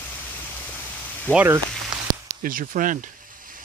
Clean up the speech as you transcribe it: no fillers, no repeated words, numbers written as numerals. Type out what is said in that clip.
Water is your friend.